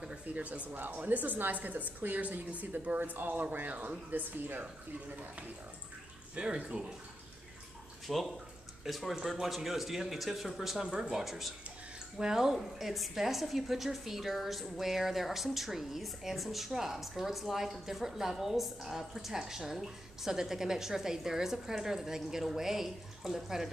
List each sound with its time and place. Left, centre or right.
0.3 s a woman's voice: right
0.7 s a woman's voice: right
3.0 s a woman's voice: right
6.3 s speech: right
8.1 s a woman's voice: centre
12.5 s a woman's voice: centre